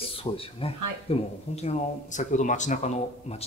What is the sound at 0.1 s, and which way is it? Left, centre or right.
A man's voice, left.